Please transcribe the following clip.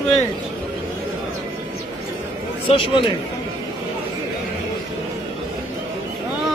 څه شولې؟